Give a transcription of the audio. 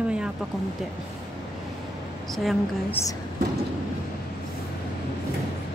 Maya pa konti. Sayang guys.